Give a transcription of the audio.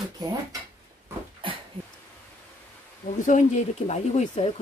이렇게 여기서 이제 이렇게 말리고 있어요.